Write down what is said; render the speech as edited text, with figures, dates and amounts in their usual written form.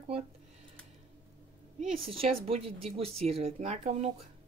Вот. И сейчас будет дегустировать. На-ка, внук.